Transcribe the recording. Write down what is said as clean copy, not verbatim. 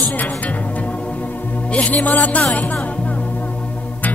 يحني ملاطاي.